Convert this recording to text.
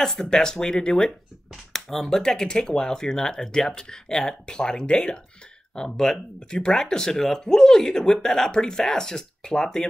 That's the best way to do it. But that can take a while if you're not adept at plotting data. But if you practice it enough, you can whip that out pretty fast. Just plot the